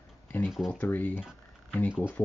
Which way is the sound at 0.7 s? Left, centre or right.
Left.